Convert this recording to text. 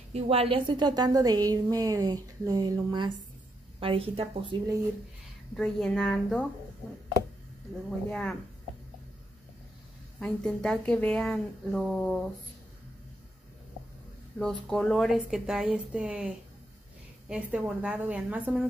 Igual ya estoy tratando de irme de lo más parejita posible, ir rellenando. Les voy a intentar que vean los colores que trae este bordado. Vean, más o menos.